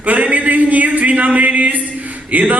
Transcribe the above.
Переміни гнів Твій на милість і